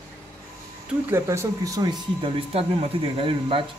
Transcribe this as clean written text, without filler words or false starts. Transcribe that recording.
Toutes les personnes qui sont ici dans le stade même en train de regarder le match.